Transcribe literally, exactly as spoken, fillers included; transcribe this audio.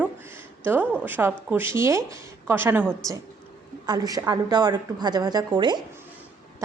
তো সব কষিয়ে কষানো হচ্ছে। আলু আলুটাও আর একটু ভাজা ভাজা করে।